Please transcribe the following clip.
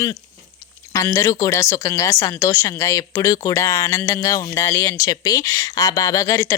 అందరూ కూడా సుఖంగా సంతోషంగా ఎప్పుడూ కూడా ఆనందంగా ఉండాలి అని చెప్పి ఆ బాబాగారి.